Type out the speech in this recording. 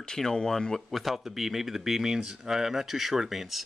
1301 without the B. Maybe the B means, I'm not too sure what it means.